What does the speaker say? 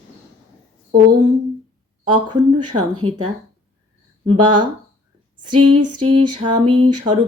ওম অখণ্ড সংহিতা বা শ্রী শ্রী স্বামী স্বরূপ।